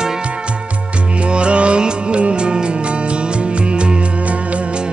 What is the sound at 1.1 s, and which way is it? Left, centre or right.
Music, right.